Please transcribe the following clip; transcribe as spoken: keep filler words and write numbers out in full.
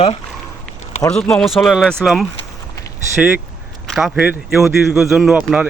হযরত মুহাম্মদ সাল্লাল্লাহু আলাইহি সাল্লাম শেখ কাফের ইহুদির জন্য আপনার।